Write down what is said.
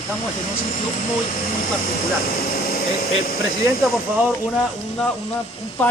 Estamos en un sitio muy, muy particular. Presidenta, por favor, un